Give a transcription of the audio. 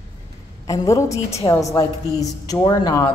And little details like these doorknobs.